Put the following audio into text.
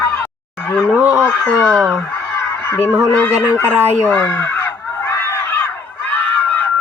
Ginoo ko. Di mahulugan ang karayom.